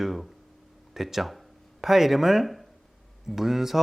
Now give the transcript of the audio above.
됐죠? 파일 이름을 문서.